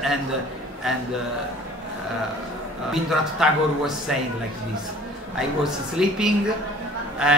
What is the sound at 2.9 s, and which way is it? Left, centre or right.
A man's voice, centre.